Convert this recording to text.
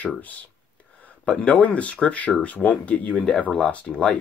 But knowing the scriptures won't get you into everlasting life.